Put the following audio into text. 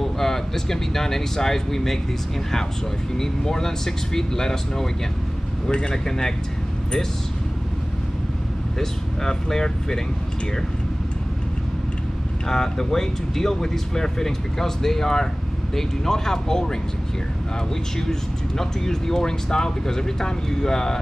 This can be done any size. We make these in-house. So if you need more than 6 feet, let us know again. We're gonna connect this flared fitting here. The way to deal with these flare fittings, because they do not have O-rings in here. We choose not to use the O-ring style because every time you